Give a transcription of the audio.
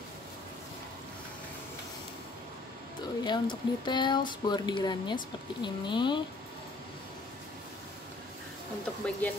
Tuh ya, untuk details bordirannya seperti ini. Untuk bagian